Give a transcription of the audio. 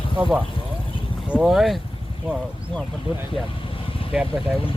เขาบอก โอ้ย หัวมันรุดเสียบ แดดไปใส่มัน